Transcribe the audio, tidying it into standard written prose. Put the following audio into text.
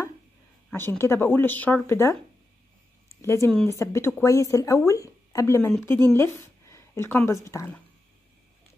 عشان كده بقول ال sharp ده لازم نثبته كويس الأول قبل ما نبتدي نلف ال compass بتاعنا.